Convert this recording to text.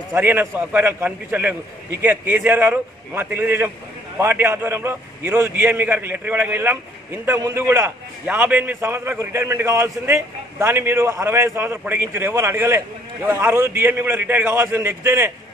సరైన సౌకర్యాలు కనిపించలేదు. ఇక కేసీఆర్ గారు మా తెలుగుదేశం పార్టీ ఆధ్వర్యంలో ఈరోజు డిఎంఈ గారికి లెటర్ ఇవ్వడానికి వెళ్ళాం. ఇంతకు ముందు కూడా 58 సంవత్సరాలకు రిటైర్మెంట్ కావాల్సింది, దాన్ని మీరు 65 సంవత్సరాలు పొడిగించారు. ఎవరు అడగలే. ఆ రోజు డిఎంఈ కూడా రిటైర్ కావాల్సింది నెక్స్ట్ డేనే.